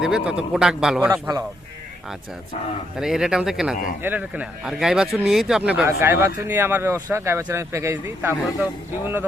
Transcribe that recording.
দেবে তত প্রোডাক্ট ভালো আসবে। প্রোডাক্ট ভালো হবে। আচ্ছা আচ্ছা, তাহলে এই রেটের মধ্যে কেনা যায়। এটা কেনা। আর গাই বাছুর নিয়েই তো আপনার ব্যবসা। আর গাই বাছুর নিয়ে আমার ব্যবসা, গাই বাছুর আমি প্যাকেজ দিই, তারপরে তো বিভিন্ন।